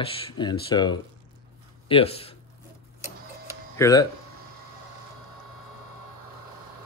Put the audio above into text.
And so if, hear that?